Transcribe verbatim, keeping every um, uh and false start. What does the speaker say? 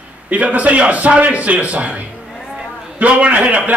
If you have to say you're sorry, say you're sorry. Don't run ahead of that.